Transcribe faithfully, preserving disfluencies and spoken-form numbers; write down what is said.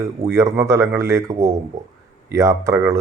ഉയർന്ന തലങ്ങളിലേക്ക് പോകുമ്പോൾ യാത്രകൾ.